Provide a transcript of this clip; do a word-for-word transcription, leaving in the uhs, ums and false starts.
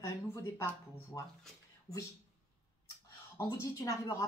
Un nouveau départ pour vous. Hein. Oui. On vous dit tu n'arriveras